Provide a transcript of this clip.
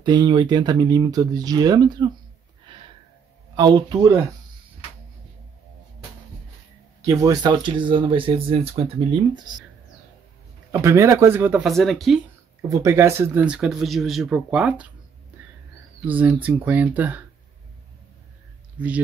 Tem 80 milímetros de diâmetro. A altura que eu vou estar utilizando vai ser 250 milímetros. A primeira coisa que eu vou estar fazendo aqui, eu vou pegar esses 250 e vou dividir por 4. 250 dividido.